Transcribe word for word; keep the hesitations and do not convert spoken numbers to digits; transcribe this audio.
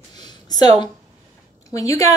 So when you guys